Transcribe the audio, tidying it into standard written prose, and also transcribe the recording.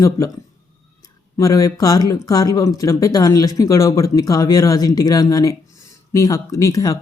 అప్లో. మరోవైపు కార్లు పంపించడంపై ధాన్యలక్ష్మి గొడవ పడుతుంది. కావ్యరాజు ఇంటికి రాగానే నీకు హక్కు.